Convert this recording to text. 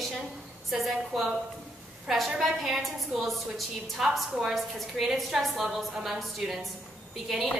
Says that, quote, pressure by parents and schools to achieve top scores has created stress levels among students, beginning